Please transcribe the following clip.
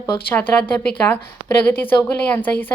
छात्राध्यापिका प्रगती चौगुले यांचाही.